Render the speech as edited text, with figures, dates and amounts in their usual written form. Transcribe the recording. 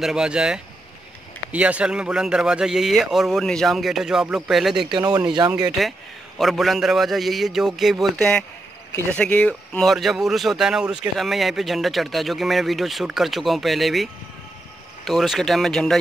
दरवाज़ा है ये, असल में बुलंद दरवाज़ा यही है। और वो निज़ाम गेट है जो आप लोग पहले देखते हो ना, वो निज़ाम गेट है। और बुलंद दरवाज़ा यही है जो कि बोलते हैं कि जैसे कि जब उर्स होता है ना, उर्स के समय यहीं पे झंडा चढ़ता है, जो कि मैंने वीडियो शूट कर चुका हूँ पहले भी। तो उर्स के टाइम में झंडा।